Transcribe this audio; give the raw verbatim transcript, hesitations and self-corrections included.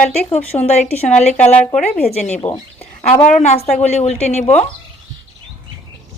খুব সুন্দর একটি সোনালি কালার করে ভেজে নিব। আবারও নাস্তাগুলি উল্টে নিব।